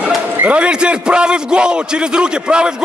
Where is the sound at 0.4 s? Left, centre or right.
Right.